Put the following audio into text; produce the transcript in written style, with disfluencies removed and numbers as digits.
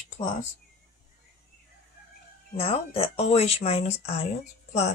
Plus. Now the OH minus ions plus.